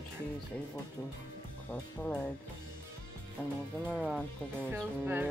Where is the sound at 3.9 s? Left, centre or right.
Centre.